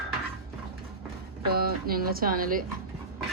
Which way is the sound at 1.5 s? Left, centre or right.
Right.